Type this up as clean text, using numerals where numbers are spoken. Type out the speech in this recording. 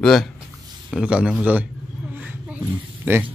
Đưa đây. Đưa cầm cho rơi. Ừ, đi.